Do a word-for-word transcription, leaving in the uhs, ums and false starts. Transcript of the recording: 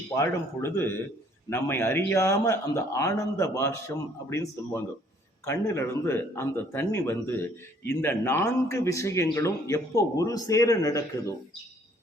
பாடும் பொழுது நம்மை அறியாம அந்த ஆனந்த பாஷ்பம் அப்படின்னு சொல்லுவாங்க, கண்ணிலிருந்து அந்த தண்ணி வந்து இந்த நான்கு விஷயங்களும் எப்போ ஒரு சேர நடக்குதோ.